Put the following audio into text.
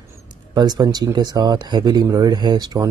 Pulse punching के साथ heavily एम्ब्रॉयड है, स्टोन।